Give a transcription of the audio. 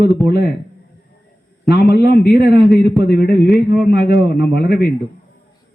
போல நாமெல்லாம் வீரராக இருப்பதை விட விவேகமாக நாம் வளர வேண்டும்.